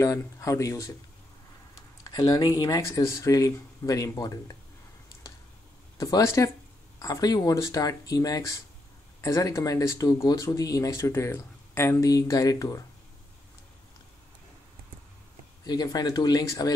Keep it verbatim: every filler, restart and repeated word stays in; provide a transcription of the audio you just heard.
Learn how to use it. And learning Emacs is really very important. The first step after you want to start Emacs, as I recommend, is to go through the Emacs tutorial and the guided tour. You can find the two links available.